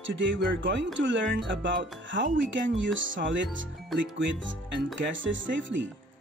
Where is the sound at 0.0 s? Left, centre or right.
Right.